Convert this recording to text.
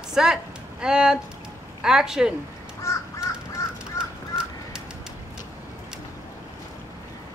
Set and action.